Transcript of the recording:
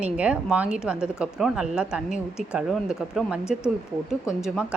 நீங்கள் வாங்கிட்டு வந்ததுக்கப்புறம் நல்லா தண்ணி ஊற்றி கழுவுனதுக்கப்புறம் மஞ்சத்தூள் போட்டு கொஞ்சமாக.